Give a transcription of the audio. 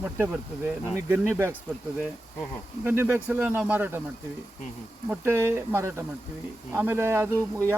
ಮೊಟ್ಟೆ ಬರ್ತದೆ ನಮಗೆ, ಗನ್ನಿ ಬ್ಯಾಗ್ಸ್ ಬರ್ತದೆ. ಗನ್ನಿ ಬ್ಯಾಗ್ಸ್ ಎಲ್ಲ ನಾವು ಮಾರಾಟ ಮಾಡ್ತೀವಿ. ಮೊಟ್ಟೆ ಮಾರಾಟ ಮಾಡ್ತೀವಿ. ಆಮೇಲೆ ಅದು.